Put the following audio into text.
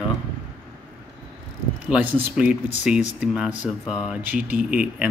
License plate which says the massive GTAM